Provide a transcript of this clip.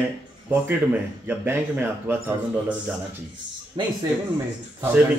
Pocket में या bank में आपके पास $1000 जाना चाहिए। नहीं, सेविंग में। सेविंग।